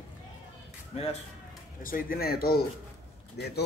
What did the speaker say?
Mira eso. Eso ahí tiene de todo. De todo.